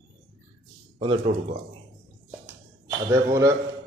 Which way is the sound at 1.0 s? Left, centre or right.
Right.